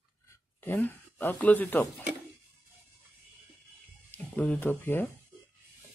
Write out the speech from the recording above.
Then I'll close it up. Close it up here.